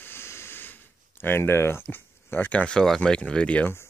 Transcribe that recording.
And I just kind of felt like making a video.